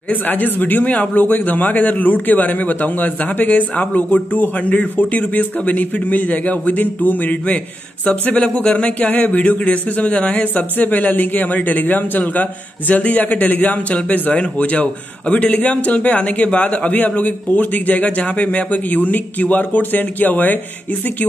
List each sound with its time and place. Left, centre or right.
0.1 s speech: left
10.3 s a man's voice: left
16.9 s speech: left